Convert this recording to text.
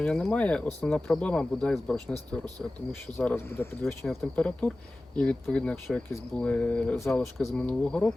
Немає. Основна проблема буде із борошнистою росою, тому що зараз буде підвищення температур, і відповідно, якщо якісь були залишки з минулого року,